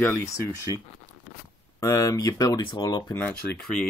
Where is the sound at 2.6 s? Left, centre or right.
Left.